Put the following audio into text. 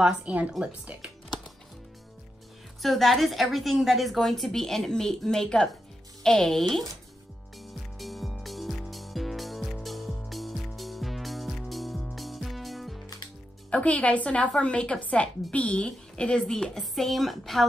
Gloss and lipstick. So that is everything that is going to be in makeup A. Okay, you guys, so now for makeup set B, it is the same palette.